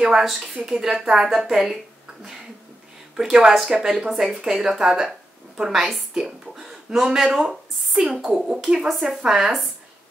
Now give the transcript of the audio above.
Eu acho que fica hidratada a pele, porque eu acho que a pele consegue ficar hidratada por mais tempo. Número 5, o que você faz?